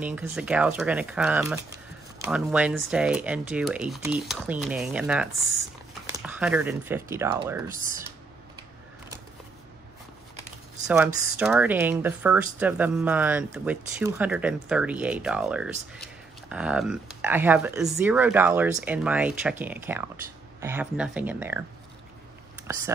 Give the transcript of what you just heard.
Because the gals are going to come on Wednesday and do a deep cleaning, and that's $150. So I'm starting the first of the month with $238. I have $0 in my checking account. I have nothing in there.